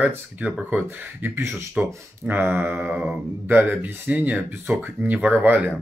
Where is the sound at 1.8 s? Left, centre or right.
Right.